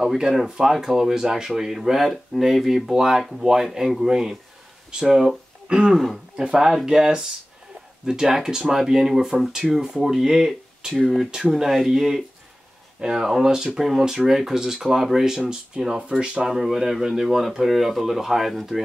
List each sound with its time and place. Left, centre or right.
0.0 s a man's voice: centre